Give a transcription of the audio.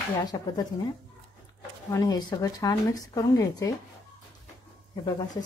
हे अशा पद्धतीने आणि हे सगळं छान मिक्स करून घ्यायचे. हे बघा, असं.